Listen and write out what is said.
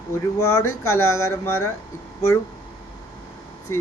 ഒരുപാട് കലാകാരന്മാരെ ഇപ്പോഴും.